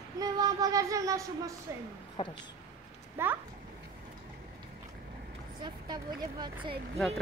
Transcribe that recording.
Мы вам покажем нашу машину. Хорошо. Да? Завтра будем. Завтра.